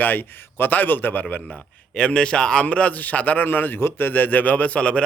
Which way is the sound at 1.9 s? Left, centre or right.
Left.